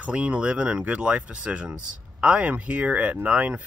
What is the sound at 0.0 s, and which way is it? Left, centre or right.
Speech, right.